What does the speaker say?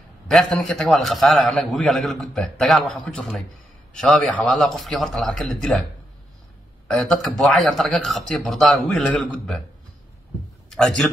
Beerta ninkii taga waa la qafaalaya, annaga webigaa lagala gudbaa. Dagaal waxaan ku jirnay Shabaab iyo Xawaadlaha, qofkii horta la arka la dilaayo. Dadka boocay anta laga qabtay burdaana webiga lagala gudbaa. Jilib.